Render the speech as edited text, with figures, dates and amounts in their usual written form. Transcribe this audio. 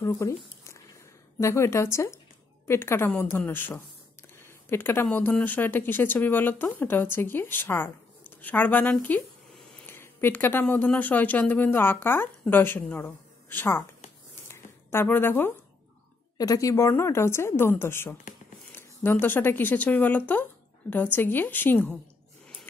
শুরু করি। দেখো, এটা হচ্ছে পেটকাটা মূর্ধন্যস্ব। পেটকাটা মূর্ধন্যস্ব এটা কিসের ছবি বলো তো? এটা হচ্ছে গিয়ে ষাঁড়। ষাঁড় বানান কি? পেটকাটা মূর্ধন্য চন্দ্রবিন্দু আকার ডয়শূন্য ষাঁড়। তারপরে দেখো এটা কি বর্ণ? এটা হচ্ছে দন্তস্ব। দন্তস্বটা কিসের ছবি বলো তো? এটা হচ্ছে গিয়ে সিংহ।